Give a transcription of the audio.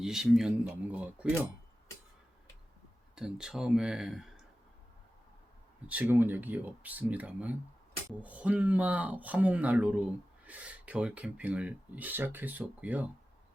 20년 넘은 것 같고요. 일단 처음에 지금은 여기 없습니다만 혼마 화목난로로 겨울 캠핑을 시작했었고요.